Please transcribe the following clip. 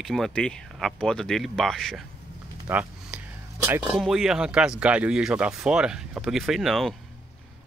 Que manter a poda dele baixa, tá? Aí como eu ia arrancar as galhas, eu ia jogar fora, eu peguei e falei, não.